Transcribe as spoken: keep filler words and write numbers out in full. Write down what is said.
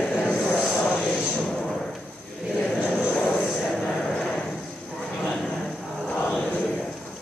Give them your salvation, Lord. Give them joys that never end. Amen. Alleluia.